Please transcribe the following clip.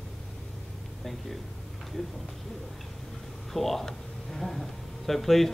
Thank you. Beautiful. Cool. So please.